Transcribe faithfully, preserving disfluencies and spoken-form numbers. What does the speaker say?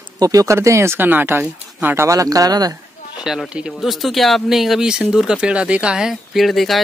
उपयोग करते हैं इसका नाटा नाटा वाला कलर आता है। चलो ठीक है दोस्तों, क्या आपने कभी सिंदूर का पेड़ देखा है? पेड़ देखा है?